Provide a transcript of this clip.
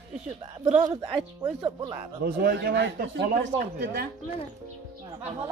Shu bir og'iz aytib qo'ysa bo'lardi. Ro'zboy akam aytdi, xolam bor dedi. Mana.